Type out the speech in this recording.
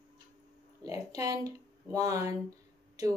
Left hand, 1, 2.